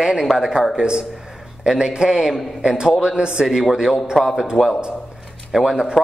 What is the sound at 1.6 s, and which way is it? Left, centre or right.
A man's voice, right.